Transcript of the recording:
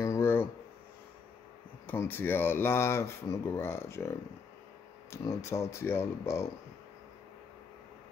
Real. Come to y'all live from the garage. I want to talk to y'all about.